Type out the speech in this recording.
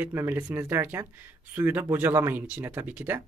Etmemelisiniz derken suyu da bocalamayın içine tabii ki de.